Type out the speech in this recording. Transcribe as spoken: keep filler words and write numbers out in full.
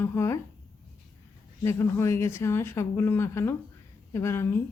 হয়। দেখুন, হয়ে গেছে আমার সবগুলো মাখানো। এবার আমি।